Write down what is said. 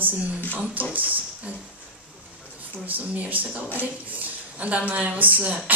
In Antholz for some years ago, I think. And then I was.